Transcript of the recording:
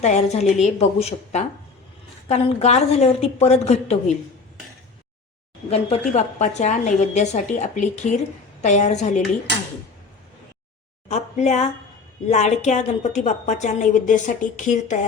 तयार झालेली आहे, बघू शकता. कारण गार झाल्यावरती परत घट्ट होईल. गणपती बाप्पाच्या नैवेद्यासाठी आपली खीर तयार झालेली आहे. आपल्या लाडक्या गणपती बाप्पाच्या नैवेद्यासाठी खीर तयार.